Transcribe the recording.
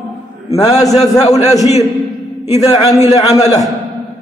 ما جزاء الأجير إذا عمل عمله؟